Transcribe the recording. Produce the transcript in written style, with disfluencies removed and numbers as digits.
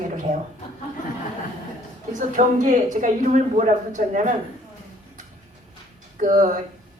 해요. 그래서 경계 제가 이름을 뭐라고 붙였냐면 그.